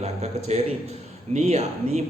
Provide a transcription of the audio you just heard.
లంకకు చేరి నీ నీ